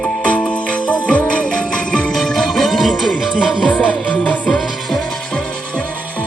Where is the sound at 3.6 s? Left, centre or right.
Left.